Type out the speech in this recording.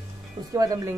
उसके बाद हम लेंगे।